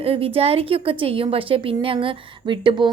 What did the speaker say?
വിചാരിക്കുകയൊക്കെ ചെയ്യും, പക്ഷേ പിന്നെ അങ്ങ് വിട്ടുപോകും.